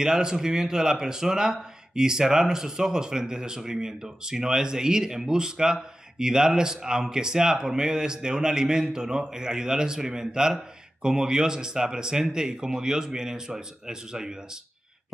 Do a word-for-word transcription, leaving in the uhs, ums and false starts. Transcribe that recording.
Mirar el sufrimiento de la persona y cerrar nuestros ojos frente a ese sufrimiento, sino es de ir en busca y darles, aunque sea por medio de, de un alimento, ¿no? Eh, ayudarles a experimentar cómo Dios está presente y cómo Dios viene en, su, en sus ayudas.